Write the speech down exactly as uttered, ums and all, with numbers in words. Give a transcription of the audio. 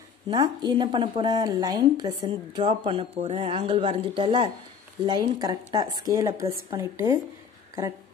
நான் என்ன பண்ண போகிறேன்? Line present draw பண்ண போகிறேன். ஆங்கிள் வரைஞ்சிட்டல, லைன் கரெக்டாக ஸ்கேலை ப்ரெஸ் பண்ணிவிட்டு கரெக்டாக.